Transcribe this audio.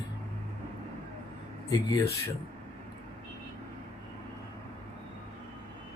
এগিয়ে এসছেন।